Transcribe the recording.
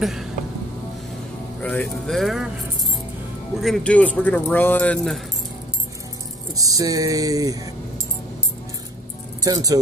Right there. What we're going to do is we're going to run, let's say, 10 to